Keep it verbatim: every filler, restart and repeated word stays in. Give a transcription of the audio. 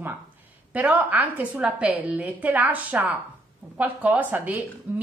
Però anche sulla pelle te lascia qualcosa di.